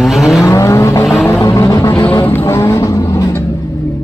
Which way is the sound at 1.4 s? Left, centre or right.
Left.